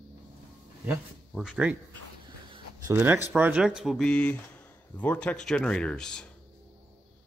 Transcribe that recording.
Yeah, works great. So the next project will be the vortex generators.